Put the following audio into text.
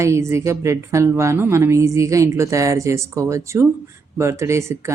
ఈజీగా బ్రెడ్ హల్వాను మనం ఈజీగా ఇంట్లో తయారు చేసుకోవచ్చు. బర్త్డేస్కి.